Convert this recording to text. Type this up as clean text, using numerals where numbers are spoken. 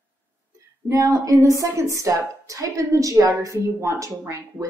Now, in the second step, type in the geography you want to rank with.